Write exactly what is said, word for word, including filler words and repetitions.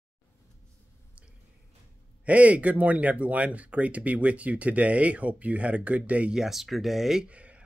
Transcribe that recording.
Hey, good morning, everyone. Great to be with you today. Hope you had a good day yesterday.